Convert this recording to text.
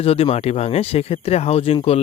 যদি মাটি ভাঙে সেক্ষেত্রে হাউজিং করলে।